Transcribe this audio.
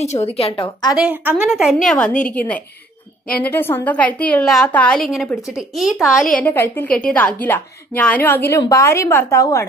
ചോദിക്കാം കേട്ടോ. അതെ, അങ്ങനെ തന്നെയാ വന്നിരിക്കുന്നേ. എന്നിട്ട് സ്വന്തം കഴുത്തിലുള്ള ആ താലി ഇങ്ങനെ പിടിച്ചിട്ട്, ഈ താലി എന്റെ കഴുത്തിൽ കെട്ടിയത് അഖില, ഞാനും അഖിലും ഭാര്യയും ഭർത്താവുമാണ്.